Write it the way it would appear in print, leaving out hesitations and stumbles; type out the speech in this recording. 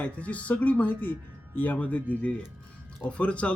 त्याची सगळी माहिती यामध्ये दिलेली आहे. ऑफर चालू.